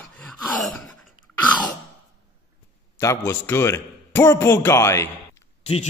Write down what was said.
That was good. Purple guy! Did